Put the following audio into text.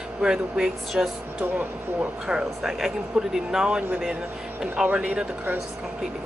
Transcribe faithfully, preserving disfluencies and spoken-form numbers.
where the wigs just don't hold curls. Like I can put it in now and within an hour later the curls is completely